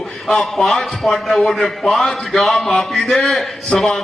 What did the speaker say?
આ પાંચ પાંડવોને પાંચ ગામ આપી દે. સવા.